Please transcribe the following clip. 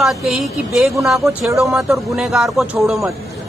बात कही कि बेगुनाह को छेड़ो मत और गुनहगार को छोड़ो मत।